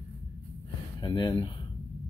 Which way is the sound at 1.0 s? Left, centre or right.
Centre.